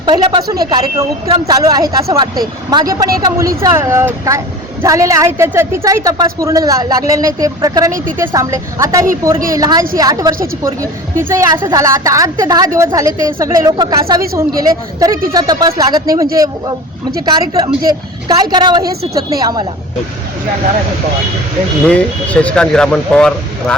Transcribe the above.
पहिल्यापासून हे कार्यक्रम उपक्रम चालू आहेत असं वाटतंय. मागे पण एका मुलीचा काय झालेलं आहे, तिचाही तपास पूर्ण लागलेला नाही, ते प्रकरणही तिथेच थांबले. आता ही पोरगी लहानशी 8 वर्षाची पोरगी, तिचंही असं झालं. आता 8 ते 10 दिवस झाले, ते सगळे लोक कासावीस होऊन गेले तरी तिचा तपास लागत नाही. म्हणजे कार्यक्रम म्हणजे काय करावं हे सुचत नाही आम्हाला. मी शशिकांत हिरामन पवार.